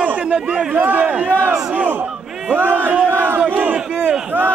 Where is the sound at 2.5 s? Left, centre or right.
Right.